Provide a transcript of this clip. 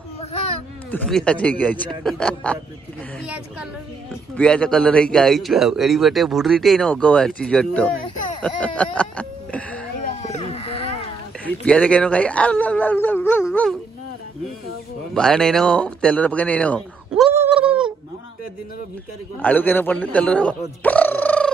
ତୁ ପିଆଜ ହେଇକି ଆଇଛୁ, ପିଆଜ କଲର ହେଇକି ଆଇଛୁ। ଆଉ ଏଠି ଗୋଟେ ଭୁଡୁରିଟେ ଏଇନା ଅଗ ବାହାରିଛି ଜଟ। ପିଆଜ କେନ ଖାଇ ବାଇଗଣ ଏଇନା ତେଲରେ ପକେଇ ଏଇନା ଆଳୁ କେନ ପଡିନି ତେଲରେ।